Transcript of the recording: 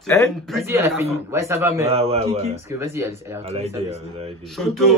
Hein? Vas-y, elle a fait une. Ouais, ça va, mais. Ouais. Parce que vas-y, elle a aidé, elle a aidé. Shoto.